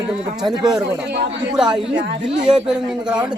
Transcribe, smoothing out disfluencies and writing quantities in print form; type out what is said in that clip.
ముగ్గురు చనిపోయారు కూడా. ఇప్పుడు ఆ ఇల్లు బిల్లు ఏ పేరు మీద రావాలంటే.